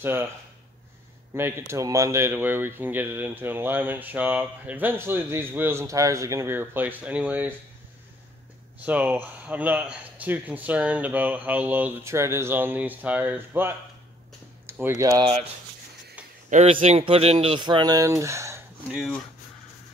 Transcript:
To make it till Monday to where we can get it into an alignment shop. Eventually these wheels and tires are going to be replaced anyways, so I'm not too concerned about how low the tread is on these tires, but we got everything put into the front end, new